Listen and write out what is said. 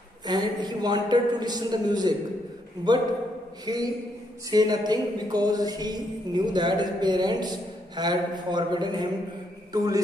And he wanted to listen the music, but he say nothing because he knew that his parents had forbidden him to listen.